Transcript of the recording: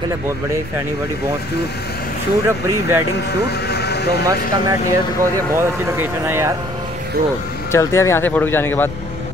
बहुत बड़े, if anybody wants to shoot a pre wedding shoot तो must come at here because ये बहुत अच्छी लोकेशन है यार। तो चलते हैं अब यहाँ से फ़ोटो खिंचाने के बाद।